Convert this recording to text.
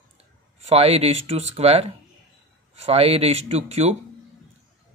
Five raise to square, five raise to cube.